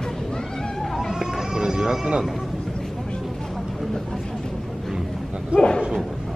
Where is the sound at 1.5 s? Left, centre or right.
Right.